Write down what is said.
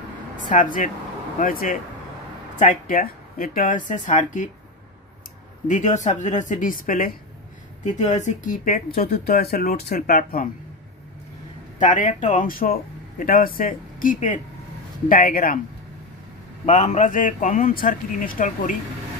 Subject হয়েছে চারটা। এটা হচ্ছে সার্কিট, দ্বিতীয় সাবজেক্ট হচ্ছে ডিসপ্লে, তৃতীয় হচ্ছে কিপ্যাড, চতুর্থ হচ্ছে load cell platform. তারই একটা অংশ এটা হচ্ছে কিপ্যাড ডায়াগ্রাম, বা আমরা যে common circuit install করি।